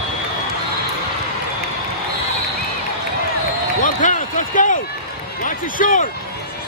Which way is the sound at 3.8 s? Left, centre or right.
Left.